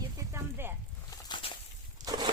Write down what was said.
Ти там де?